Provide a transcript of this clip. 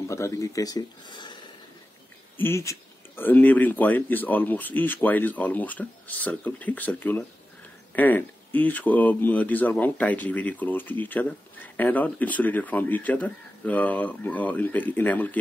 बता देंगे कैसे। Each neighboring coil is almost, each coil is almost a circle, ठीक, circular, and each these are wound tightly very close to each other and are insulated from each other in पे enamel के।